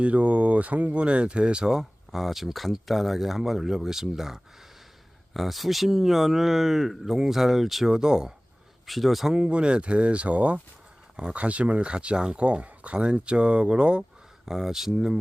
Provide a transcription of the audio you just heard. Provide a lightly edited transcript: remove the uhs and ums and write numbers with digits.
비료 성분에 대해서 지금 간단하게 한번 올려보겠습니다. 수십 년을 농사를 지어도 비료 성분에 대해서 관심을 갖지 않고 관행적으로 짓는.